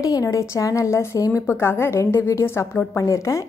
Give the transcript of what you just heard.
என்னுடைய சேனலில் சேமிப்புக்காக 2 videos upload பண்ணியிருக்கேன்.